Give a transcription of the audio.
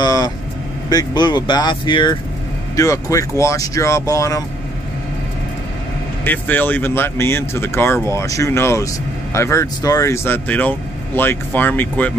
Big Blue a bath here, do a quick wash job on them. If they'll even let me into the car wash, who knows? I've heard stories that they don't like farm equipment.